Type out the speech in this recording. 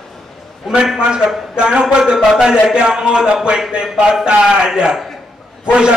O Mac Mágica ganhou poeta de batalha, que é a moda poeta de batalha. Foi já.